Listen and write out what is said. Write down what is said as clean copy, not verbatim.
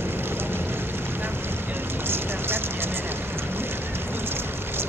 นั่งเจอที่นี่นะแป๊บเดียวเนี่ยแหละ